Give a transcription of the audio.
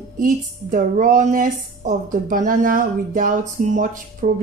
Eat the rawness of the banana without much problem.